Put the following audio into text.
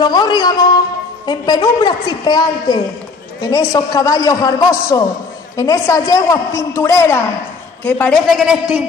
Górrigamo en penumbras chispeantes, en esos caballos garbosos, en esas yeguas pintureras, que parece que en este